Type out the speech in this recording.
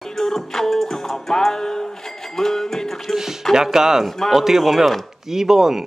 약간 어떻게 보면 이번.